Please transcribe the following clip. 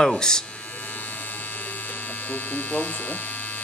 Close. Come closer.